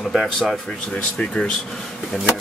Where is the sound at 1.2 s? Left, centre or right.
Left.